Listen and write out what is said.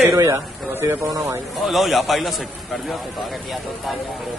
Sirve ya, no sirve para una vaina. No, ya paila se perdió total. Pérdida total.